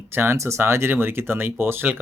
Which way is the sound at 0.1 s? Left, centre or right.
Right.